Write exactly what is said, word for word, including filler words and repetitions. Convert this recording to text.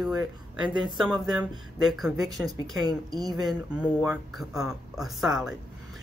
It. And then some of them, their convictions became even more uh, uh, solid.